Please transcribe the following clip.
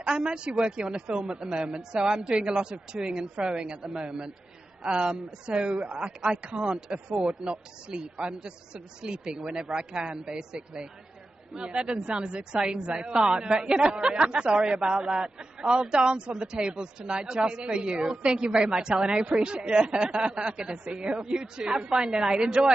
I'm actually working on a film at the moment, so I'm doing a lot of toing and froing at the moment. So I can't afford not to sleep. I'm just sort of sleeping whenever I can, basically. Well, that doesn't sound as exciting as I thought, but you know. Sorry, I'm sorry about that. I'll dance on the tables tonight just for you. Oh, thank you very much, Helen. I appreciate it. Good to see you. You too. Have fun tonight. Enjoy.